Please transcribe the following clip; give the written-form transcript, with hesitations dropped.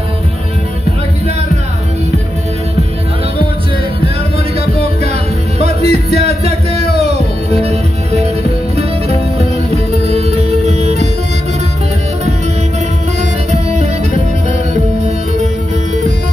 Alla chitarra, alla voce e armonica a bocca, Patrizia Zaccheo.